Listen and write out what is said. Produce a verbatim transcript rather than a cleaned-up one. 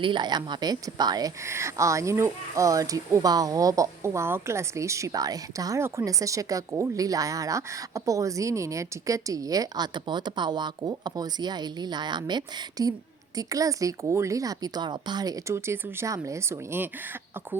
လေ့လာရမှာပဲဖြစ်ပါတယ်အာညင်တို့အာဒီ overall ပေါ့ overall class လေးရှိပါတယ်ဒါကတော့ရှစ်ဆယ့်ရှစ်ကတ်ကိုလေ့လာရတာအပေါ်စီးအနေနဲ့ဒီကတ်တီရဲ့အာသဘောသဘာဝကိုအပေါ်စီးရည်လေ့လာရမယ်ဒီဒီ class လေးကိုလေ့လာပြီးသွားတော့ဘာတွေအကျိုးကျေးဇူးရမလဲဆိုရင်အခု။